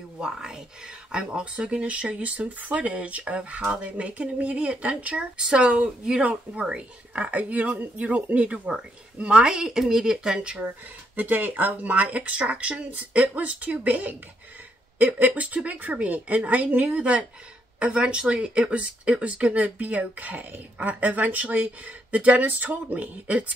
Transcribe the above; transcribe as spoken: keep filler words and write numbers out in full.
Why. I'm also going to show you some footage of how they make an immediate denture, so you don't worry. Uh, you don't you don't need to worry. My immediate denture, the day of my extractions, it was too big. It, it was too big for me, and I knew that eventually it was it was gonna be okay. Uh, eventually, the dentist told me it's